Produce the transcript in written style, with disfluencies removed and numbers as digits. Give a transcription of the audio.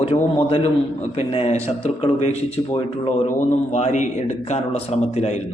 ഓരോ മുതലും പിന്നെ ശത്രുക്കൾ ഉപേക്ഷിച്ച് പോയിട്ടുള്ള ഓരോന്നും വാരി എടുക്കാനുള്ള ശ്രമത്തിലായിരുന്നു.